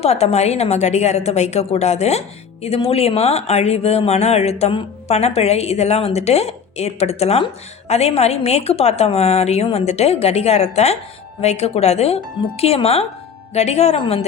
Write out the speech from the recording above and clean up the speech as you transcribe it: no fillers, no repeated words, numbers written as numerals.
பார்த்த மாதிரி நம்ம கடிகாரத்தை வைக்கக்கூடாது. இது மூலியமாக அழிவு, மன அழுத்தம், பணப்பிழை இதெல்லாம் வந்துட்டு ஏற்படுத்தலாம். அதே மாதிரி மேற்கு பார்த்த மாதிரியும் வந்துட்டு கடிகாரத்தை வைக்கக்கூடாது. முக்கியமாக கடிகாரம்.